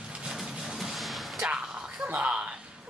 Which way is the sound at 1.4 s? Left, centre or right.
Centre.